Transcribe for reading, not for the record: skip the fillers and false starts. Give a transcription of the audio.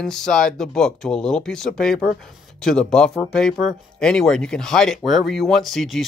Inside the book, to a little piece of paper, to the buffer paper, anywhere. And you can hide it wherever you want, CG